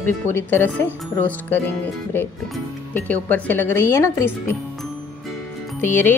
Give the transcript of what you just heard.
भी पूरी तरह से रोस्ट करेंगे ब्रेड पे। देखिए ऊपर से लग रही है ना क्रिस्पी। तो ये।